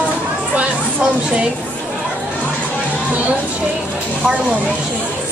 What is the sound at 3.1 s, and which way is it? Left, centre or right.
Speech, right.